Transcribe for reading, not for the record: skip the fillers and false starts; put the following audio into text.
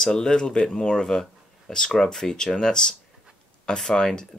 A little bit more of a scrub feature, and that's, I find,